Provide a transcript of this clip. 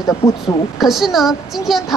的不足。可是呢，今天。